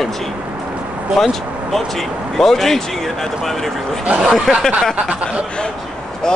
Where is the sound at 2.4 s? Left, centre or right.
Centre.